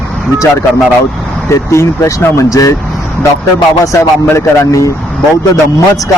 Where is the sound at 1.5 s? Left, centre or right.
Left.